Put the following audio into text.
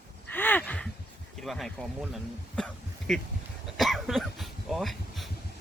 คิดว่าให้ข้อมูลนั้นผิด โอ้ย